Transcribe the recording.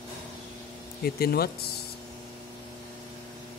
18 watts.